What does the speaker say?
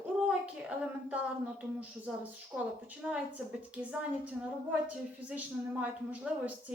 Уроки елементарно, тому що зараз школа починається, батьки зайняті на роботі, фізично не мають можливості.